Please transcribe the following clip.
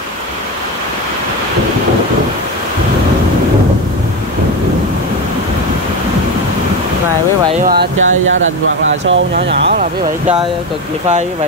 Này quý vị chơi gia đình hoặc là xô nhỏ nhỏ là quý vị chơi cực kỳ phê quý vị.